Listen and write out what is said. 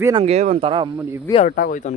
ನನಗೆ ಒಂಥರ ಹೆವಿ ಹರ್ಟಾಗೋಯ್ತು.